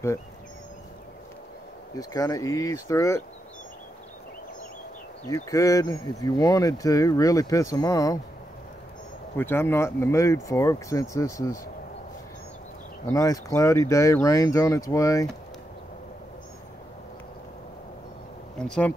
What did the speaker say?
But just kind of ease through it. You could, if you wanted to, really piss them off, which I'm not in the mood for since this is a nice cloudy day, rain's on its way. And some